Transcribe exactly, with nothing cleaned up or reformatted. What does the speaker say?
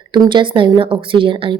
तुमच्या स्नायूंना ऑक्सिजन आणि.